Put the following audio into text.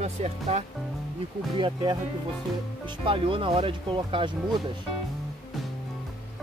Acertar e cobrir a terra que você espalhou na hora de colocar as mudas.